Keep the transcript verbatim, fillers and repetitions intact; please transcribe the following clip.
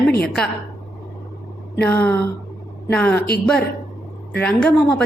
கண்மணி அக்கா. நான் நான் இக்பர் ரங்கமாமா.